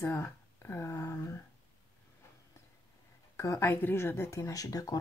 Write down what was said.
Că ai grijă de tine și de corpul.